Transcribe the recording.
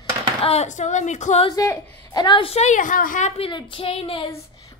So let me close it, and I'll show you how happy the chain is.